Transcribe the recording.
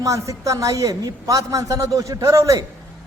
मानसिकता नाहीये. मी 5 माणसांना दोषी ठरवले.